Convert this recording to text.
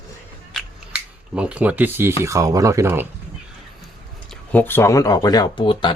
บางงวดที่ 4 สิเข้าบ่เนาะพี่น้อง 62 มันออกไปแล้ว ปู่ตัด